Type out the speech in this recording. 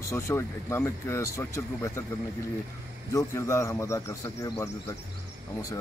Socio economic structure को बेहतर करने के लिए जो किरदार हम अदा कर सकें बढ़ने तक हम उसे।